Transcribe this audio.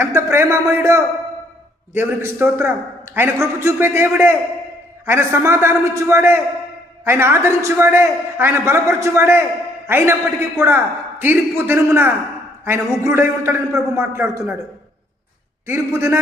ఎంత ప్రేమామయుడో. దేవునికి స్తోత్రం. ఆయన కృప చూపే దేవుడే, ఆయన సమాధానం ఇచ్చేవాడే, ఆయన ఆదరించేవాడే, ఆయన బలపరచువాడే. అయినప్పటికీ కూడా తీర్పు దినమున ఆయన ఉగ్రుడై ఉంటాడని ప్రభు మాట్లాడుతున్నాడు. తీర్పు దినాన్ని.